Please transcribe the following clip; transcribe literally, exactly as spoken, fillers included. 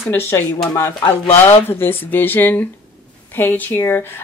I'm gonna show you one month. I love this vision page here.